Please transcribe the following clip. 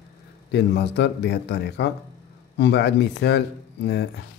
للمصدر بهذه الطريقة. ومن بعد مثال.